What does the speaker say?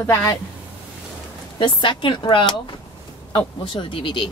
That the second row, oh, we'll show the DVD.